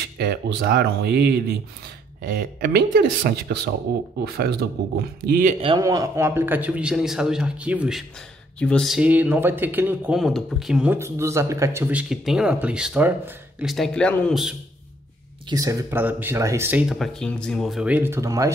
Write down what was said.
Usaram ele. É bem interessante, pessoal, o Files do Google. E é um aplicativo de gerenciador de arquivos que você não vai ter aquele incômodo, porque muitos dos aplicativos que tem na Play Store, eles têm aquele anúncio que serve para gerar receita para quem desenvolveu ele e tudo mais.